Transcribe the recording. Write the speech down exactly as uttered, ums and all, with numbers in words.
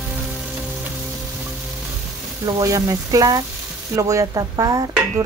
Lo voy a mezclar, lo voy a tapar.